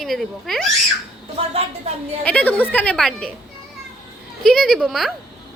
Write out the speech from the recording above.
কিনে দিব। হ্যাঁ, এটা তো মুস্কানের বার্থডে, কিনে দিব মা।